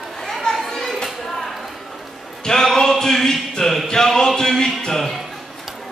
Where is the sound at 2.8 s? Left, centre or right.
Centre.